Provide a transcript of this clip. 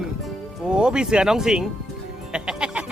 โอ้พี่เสือน้องสิงห์